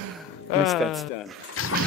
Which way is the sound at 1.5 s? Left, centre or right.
Left.